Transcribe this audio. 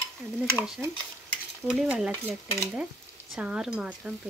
അതിനുശേഷം പുളി വെള്ളത്തിലിട്ടതിന്റെ ചാറ് മാത്രം.